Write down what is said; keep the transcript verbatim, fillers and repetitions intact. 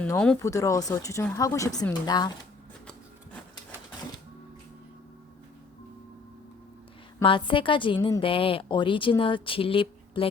너무 부드러워서 추천하고 싶습니다. 맛 세 가지 있는데 오리지널, 칠리.